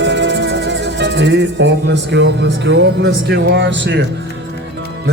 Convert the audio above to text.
І оплески, оплески, оплески ваші.